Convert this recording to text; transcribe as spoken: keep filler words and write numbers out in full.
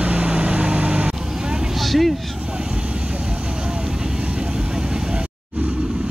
Sheesh.